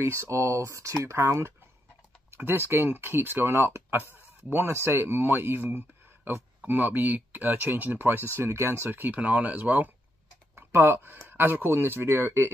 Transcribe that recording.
Of £2. This game keeps going up. I want to say it might be changing the prices soon again, so keep an eye on it as well. But as recording this video, it